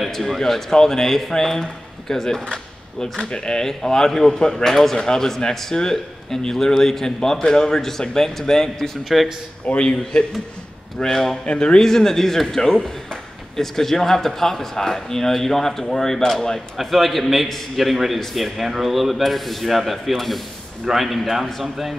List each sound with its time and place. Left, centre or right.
0.1 s speech: centre
3.3 s a man's voice: left
3.6 s a man's voice: centre
4.6 s a man's voice: centre
9.8 s a man's voice: left
11.0 s speech: centre
11.4 s a man's voice: left
11.8 s speech: centre
16.8 s a man's voice: centre